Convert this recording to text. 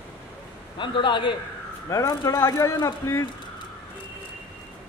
Ma'am थोड़ा आगे। Madam थोड़ा आगे आइए ना प्लीज।